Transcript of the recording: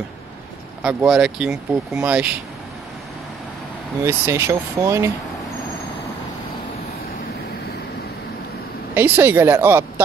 Agora aqui um pouco mais no Essential Phone. É isso aí, galera. Ó, tá.